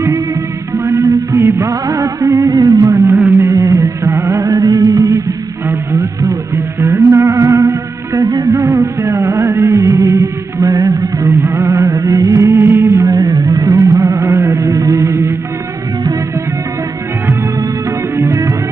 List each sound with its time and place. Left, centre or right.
0.8 s music of bollywood: right
3.4 s music: right
6.2 s music: right
11.2 s music: right
13.1 s music: right
18.1 s music: right